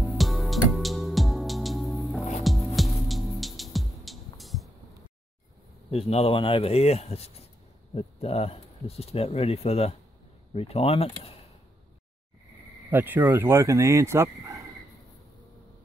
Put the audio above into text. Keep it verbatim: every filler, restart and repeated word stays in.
There's another one over here that's, that uh, is just about ready for the retirement. That sure has woken the ants up.